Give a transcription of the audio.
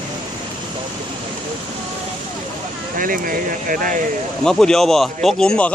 ได้เลขไหมได้ มาผู้เดียวบ่ตกหลุมบ่